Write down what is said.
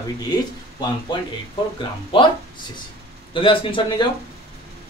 Is 1.84 gram per cc. ଯଦି screenshot ନେଇଯାଅ।